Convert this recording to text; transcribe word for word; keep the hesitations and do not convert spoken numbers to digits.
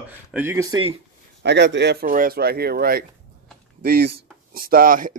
As you can see, I got the F R S right here, right? These style,